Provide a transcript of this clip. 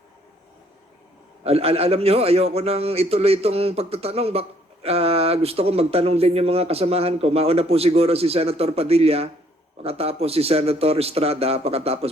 Alam niyo, ayoko nang ituloy itong pagtatanong. Gusto ko magtanong din yung mga kasamahan ko. Mauna po siguro si Senator Padilla, pagkatapos si Senator Estrada, pagkatapos.